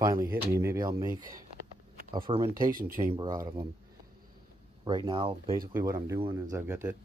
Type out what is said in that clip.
Finally hit me, maybe I'll make a fermentation chamber out of them. Right now, basically what I'm doing is I've got that